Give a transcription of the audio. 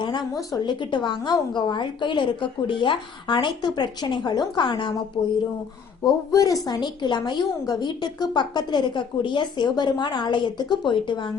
தினமும் சொல்லிக்கிட்டு வாங்க. உங்க வாழ்க்கையில் இருக்கக்கூடிய அனைத்து பிரச்சனைகளும் காணாம போயிடும். ஒவ்வொரு சனிக்கிழமையும் உங்க வீட்டுக்கு பக்கத்தில் இருக்கக்கூடிய சிவபெருமான் ஆலயத்துக்கு போயிட்டு வாங்க.